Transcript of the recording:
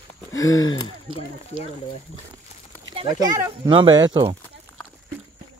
Ya no quiero, le voy a decir. No, hombre, eso.